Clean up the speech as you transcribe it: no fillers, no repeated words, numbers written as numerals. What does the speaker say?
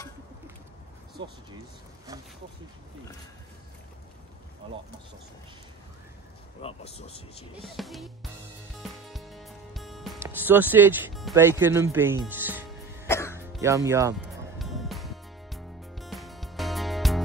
Sausages and sausage beans. I like my sausage. I like my sausages. Sausage, bacon and beans. Yum yum.